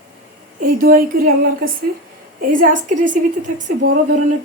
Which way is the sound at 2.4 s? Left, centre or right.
Right.